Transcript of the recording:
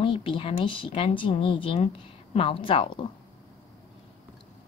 工艺笔还没洗干净，你已经毛躁了。